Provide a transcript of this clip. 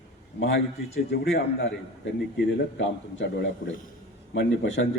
महायुतीचे जेवढे आमदार आहेत त्यांनी केलेलं काम तुमच्या डोळ्यापुढे. माननीय प्रशांत.